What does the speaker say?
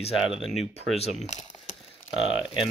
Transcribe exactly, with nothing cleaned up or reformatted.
Out of the new Prizm. Uh, and